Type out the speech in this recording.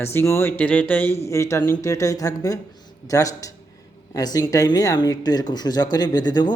হ্যাচিংও এই ট্রেটাই, এই টার্নিং ট্রেটাই থাকবে। জাস্ট হ্যাচিং টাইমে আমি একটু এরকম সোজা করে বেঁধে দেবো।